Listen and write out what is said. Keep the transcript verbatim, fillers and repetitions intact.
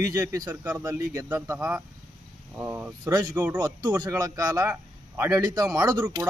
B J P ಸರ್ಕಾರದಲ್ಲಿ ಗೆದ್ದಂತಹ ಆ, ಸುರೇಶ್ ಗೌಡರು ಹತ್ತು ವರ್ಷಗಳ ಕಾಲ ಆಡಳಿತ ಮಾಡಿದ್ರು ಕೂಡ.